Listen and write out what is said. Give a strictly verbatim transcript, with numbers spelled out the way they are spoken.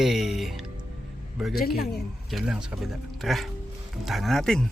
Hey, Burger King. Diyan lang yan. Diyan lang sa kabila. Tara, puntahan na natin.